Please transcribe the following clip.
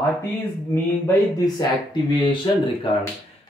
What is mean by this activation record?